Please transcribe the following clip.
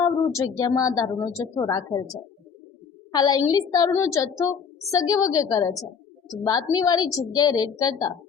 જગ્યામાં દારૂનો જથ્થો રાખેલ છે. હાલ આ ઇંગ્લિશ દારૂનો જથ્થો સગે વગે કરે છે. બાતમીવાળી જગ્યાએ રેડ કરતા.